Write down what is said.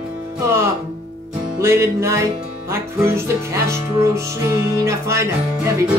Late at night, I cruise the Castro scene. I find a heavy